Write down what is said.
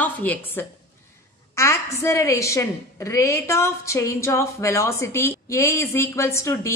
Of x. Acceleration, rate of change of velocity, A is equals to d.